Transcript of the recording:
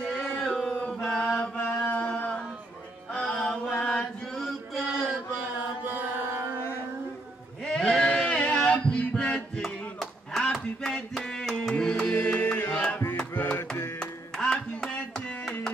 Ṣé o bàbá, àwa dúpẹ́ bàbá. Hey, happy birthday, happy birthday, Happy birthday. Happy birthday.